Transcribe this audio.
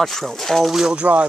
Quattro, all-wheel drive.